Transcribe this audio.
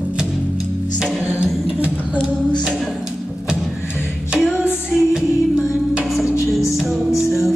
Still a little closer. You'll see my message is so self.